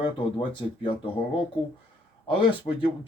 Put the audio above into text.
25 року. Але.